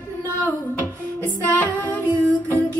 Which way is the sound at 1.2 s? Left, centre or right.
Left.